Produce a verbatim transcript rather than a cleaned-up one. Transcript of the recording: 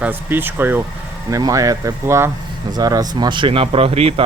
З пічкою, немає тепла. Зараз машина прогріта.